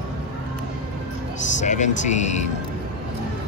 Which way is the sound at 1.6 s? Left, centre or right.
Left.